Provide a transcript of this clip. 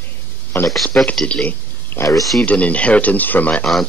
Unexpectedly, I received an inheritance from my aunt.